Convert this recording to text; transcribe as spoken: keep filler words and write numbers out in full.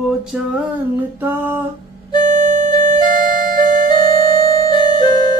जानता।